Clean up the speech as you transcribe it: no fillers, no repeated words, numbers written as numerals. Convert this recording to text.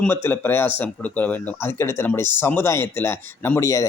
குடும்பத்தில் பிரயாசம் கொடுக்க வேண்டும். அதுக்கடுத்து நம்முடைய சமுதாயத்தில், நம்முடைய